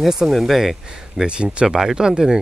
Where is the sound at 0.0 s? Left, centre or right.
Centre.